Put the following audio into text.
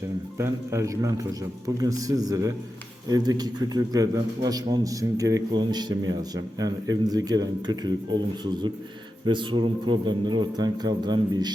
Ben Ercüment Hoca. Bugün sizlere evdeki kötülüklerden ulaşmanız için gerekli olan işlemi yazacağım. Yani evinize gelen kötülük, olumsuzluk ve sorun problemleri ortadan kaldıran bir işlem.